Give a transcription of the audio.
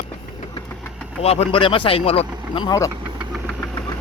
เพราะว่าเพิ่นบ่ได้มาใส่งวดรถน้ำเฮาดอก